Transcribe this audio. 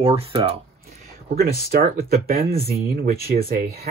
Ortho. We're going to start with the benzene, which is a